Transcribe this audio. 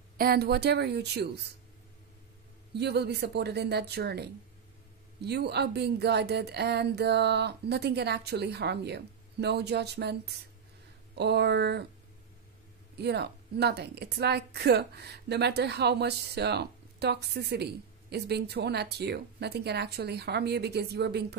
And whatever you choose, you will be supported in that journey. You are being guided, and nothing can actually harm you. No judgment or, you know, nothing. It's like no matter how much toxicity is being thrown at you, nothing can actually harm you because you are being